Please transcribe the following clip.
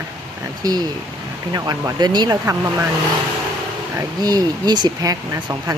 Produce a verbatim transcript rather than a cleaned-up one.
ที่พี่น้อง on board เดือนนี้เราทำประมาณ ยี่ยี่สิบแพ็คนะ